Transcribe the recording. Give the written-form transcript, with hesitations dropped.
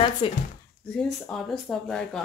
That's it. This is all the stuff that I got.